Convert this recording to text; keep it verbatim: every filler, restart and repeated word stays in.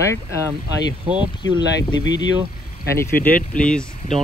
Right, um, I hope you liked the video, and if you did, please don't.